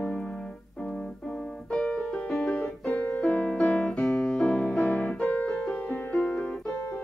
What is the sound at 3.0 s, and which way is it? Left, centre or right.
Music, left.